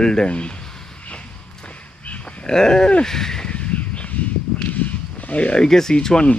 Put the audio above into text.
And I guess each one